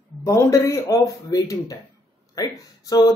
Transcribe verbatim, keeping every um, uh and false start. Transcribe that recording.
Boundary of waiting time, right? So